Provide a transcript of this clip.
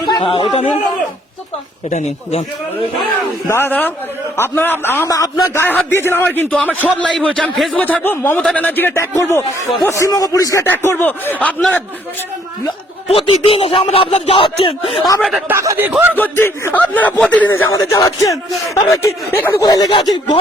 হ্যাঁ, ওটা নিন, এটা নিন, যান। দাঁড়া দাঁড়া, আপনারা আপনার গায়ে হাত দিয়েছেন আমার, কিন্তু আমার সব লাইভ হয়েছে। আমি ফেসবুকে ছাড়বো, মমতা ব্যানার্জিকে ট্যাগ করবো, পশ্চিমবঙ্গ পুলিশকে ট্যাগ করবো। আপনারা প্রতিদিন এসে আমরা আপনাদের জ্বালাচ্ছেন। আমরা একটা টাকা দিয়ে ঘর করছি, আপনারা প্রতিদিন এসে আমাদের জ্বালাচ্ছেন। আমরা কি এখানে কোথায় লেখা আছে ঘর?